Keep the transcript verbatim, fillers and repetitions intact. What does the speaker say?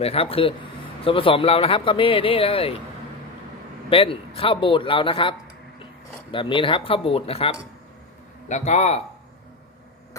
เลยครับ คือส่วนผสมเรานะครับก็มีนี่เลย เป็นข้าวบูดเรานะครับ แบบนี้นะครับข้าวบูดนะครับ แล้วก็